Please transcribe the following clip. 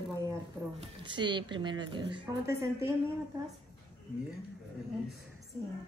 Va a llegar pronto. Sí, primero Dios. ¿Cómo te sentís, mijo, estás? Bien, feliz. Sí.